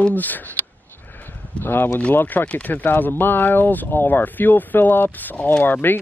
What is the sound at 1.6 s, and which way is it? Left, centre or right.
Speech, left.